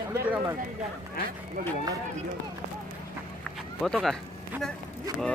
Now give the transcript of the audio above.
Ambil gambar. Hah? Ambil gambar video. Foto kah? Enggak. Oh.